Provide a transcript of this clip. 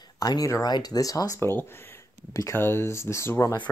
I need a ride to this hospital because this is where my friend.